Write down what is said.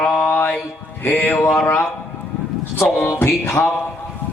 ายณ์เทวรักษ์ทรงพิทักษ์